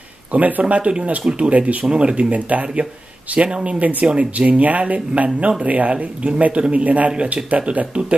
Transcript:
Come il formato di una scultura ed il suo numero d'inventario siano un'invenzione geniale ma non reale di un metodo millenario accettato da tutte.